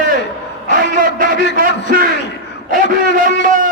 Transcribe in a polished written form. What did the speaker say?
আমরা দাবি করছি অবিলম্বে।